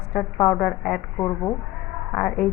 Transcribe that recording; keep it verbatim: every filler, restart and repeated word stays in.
Custard powder add করব। আর এই।